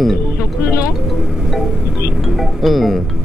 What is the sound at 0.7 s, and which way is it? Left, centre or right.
Vehicle, left.